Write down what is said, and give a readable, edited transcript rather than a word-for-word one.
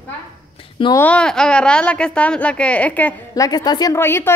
No, agarrar la que está, la que, es que la que está haciendo rollito.